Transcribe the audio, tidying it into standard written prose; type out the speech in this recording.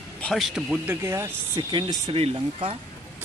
First Buddha Gaya, second Sri Lanka.